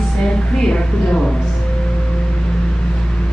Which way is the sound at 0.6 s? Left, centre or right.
Left.